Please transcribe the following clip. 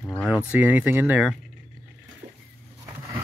I don't see anything in there.